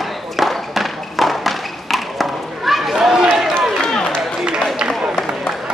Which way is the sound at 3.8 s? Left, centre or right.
Centre.